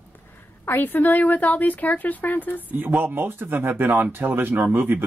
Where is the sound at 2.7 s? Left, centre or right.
Right.